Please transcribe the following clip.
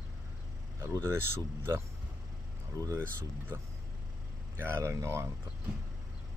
La ruota del sud, la ruota del sud, chiaro anni 90.